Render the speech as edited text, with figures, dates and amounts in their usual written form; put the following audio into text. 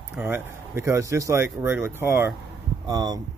All right, because just like a regular car,